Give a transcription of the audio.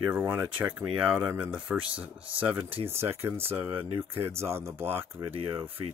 You ever want to check me out, I'm in the first 17 seconds of a New Kids on the Block video.